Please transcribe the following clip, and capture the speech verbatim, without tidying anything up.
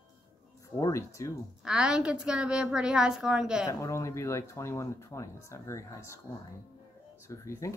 forty-two. I think it's gonna be a pretty high-scoring game. That would only be like twenty-one to twenty. That's not very high scoring. So if you think